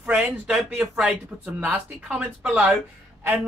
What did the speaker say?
Friends, don't be afraid to put some nasty comments below. And